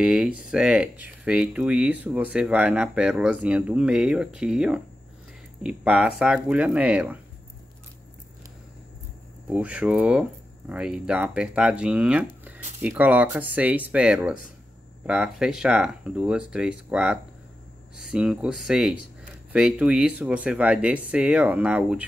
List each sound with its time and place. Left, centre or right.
0.0 s speech: centre
9.5 s speech: centre